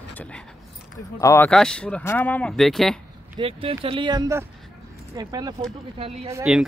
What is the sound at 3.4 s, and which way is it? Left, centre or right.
Speech, right.